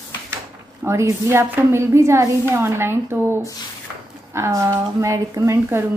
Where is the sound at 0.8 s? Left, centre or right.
Right.